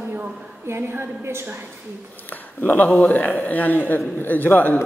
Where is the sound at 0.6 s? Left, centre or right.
Right.